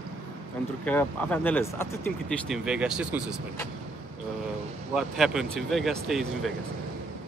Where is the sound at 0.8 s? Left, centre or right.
Centre.